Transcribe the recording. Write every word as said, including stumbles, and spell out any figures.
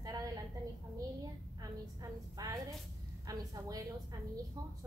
Sacar adelante a mi familia, a mis, a mis padres, a mis abuelos, a mi hijo.